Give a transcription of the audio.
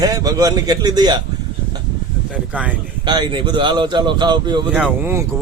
હે, ભગવાનની કેટલી દયા. અત્યારે કાંઈ નહીં. કાંઈ નહીં, બધું હાલો ચાલો, ખાઓ પીઓ બધું. ઊંઘ.